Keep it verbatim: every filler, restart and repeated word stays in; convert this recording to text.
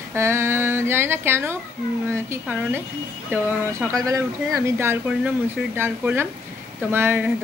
জানি না কেন, কী কারণে। তো সকালবেলা উঠে আমি ডাল করে নিলাম, মুসুরির ডাল করলাম তোমার।